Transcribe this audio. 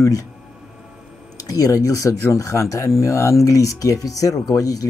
И родился Джон Хант, английский офицер, руководитель.